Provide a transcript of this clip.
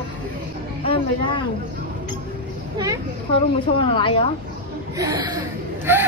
អើមិនយ៉ាង ថតរូបមួយឈុំឡៃហ៎?